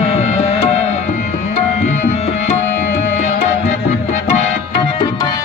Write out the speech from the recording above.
(no speech)